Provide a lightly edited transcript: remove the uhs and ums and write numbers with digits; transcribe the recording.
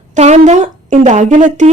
தான் தான் இந்த அகிலத்தையே.